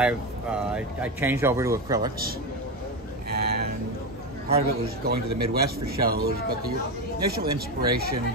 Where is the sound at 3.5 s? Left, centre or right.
Right.